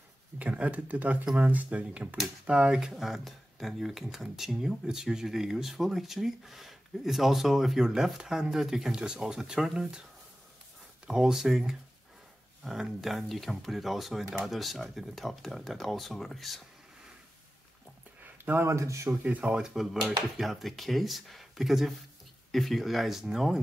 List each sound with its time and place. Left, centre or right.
0.4 s speech: centre
11.1 s speech: centre
13.0 s speech: centre
18.2 s speech: right
19.2 s speech: centre